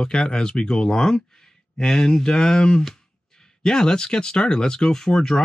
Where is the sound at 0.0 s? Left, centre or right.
Centre.